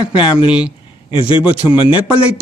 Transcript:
Family is able to manipulate.